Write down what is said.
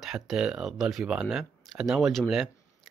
حتى تظل في بالنا. عندنا أول جملة: